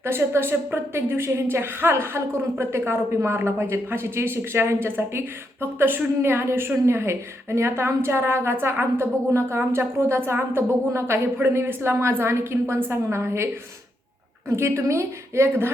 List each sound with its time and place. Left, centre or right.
0.0 s a woman's voice: right
14.5 s a woman's voice: right